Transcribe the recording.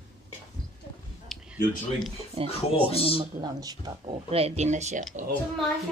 Your drink, of course. Gusto niya mag-lunch pa ko. Ready na siya. Oh.